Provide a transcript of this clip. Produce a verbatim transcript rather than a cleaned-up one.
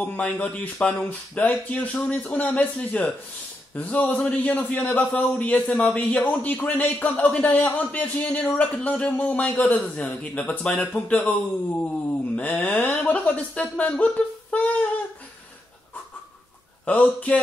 Mein Gott, die Spannung steigt hier schon ins Unermessliche. So, was haben wir denn hier noch für eine Waffe? Oh, die S M A W hier und die Grenade kommt auch hinterher und wir stehen den Rocket Launcher. Oh mein Gott, das ist ja, geht wir bei zweihundert Punkte. Oh, man, what the fuck is that, man? What the fuck? Okay.